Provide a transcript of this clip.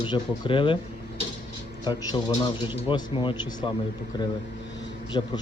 Вже покрили. Так що вона вже 8 числа ми її покрили. Вже.